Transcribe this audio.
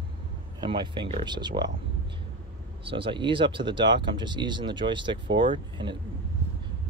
And my fingers as well. So as I ease up to the dock, I'm just easing the joystick forward, and it